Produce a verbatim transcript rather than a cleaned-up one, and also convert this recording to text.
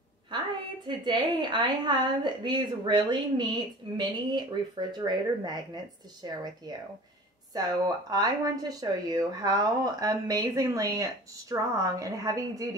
Hi, today I have these really neat mini refrigerator magnets to share with you. So I want to show you how amazingly strong and heavy duty